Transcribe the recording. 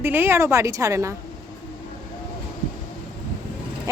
দিলেই আরও বাড়ি ছাড়ে না।